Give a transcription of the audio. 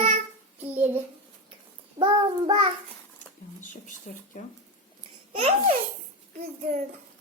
Bomba. Yanlış yapıştırdık ya. Ne? Bizim.